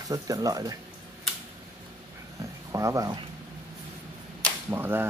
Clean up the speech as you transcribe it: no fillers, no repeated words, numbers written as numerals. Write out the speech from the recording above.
Rất tiện lợi đây. Khóa vào, mở ra.